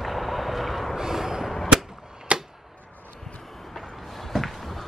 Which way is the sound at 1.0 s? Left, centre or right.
Centre.